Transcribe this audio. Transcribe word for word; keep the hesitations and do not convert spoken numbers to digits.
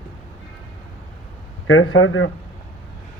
Kesada.